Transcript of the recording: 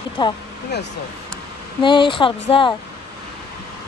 Ита. Не, и харбуза.